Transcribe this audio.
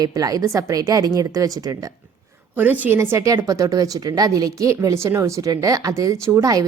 വേപ്പില ഇത് സെപ്പറേറ്റ് അരിഞ്ഞെടുത്ത് വെച്ചിട്ടുണ്ട്. ഒരു ചീനച്ചട്ടി അടുപ്പത്തോട്ട് വെച്ചിട്ടുണ്ട്. അതിലേക്ക് വെളിച്ചെണ്ണ ഒഴിച്ചിട്ടുണ്ട്. അത് ചൂടായി.